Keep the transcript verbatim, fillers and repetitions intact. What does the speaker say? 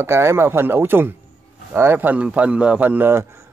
Cái mà phần ấu trùng. Đấy, phần phần phần.